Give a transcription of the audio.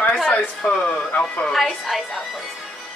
Ice Ice Pose. Outpost. Ice Ice Outpost.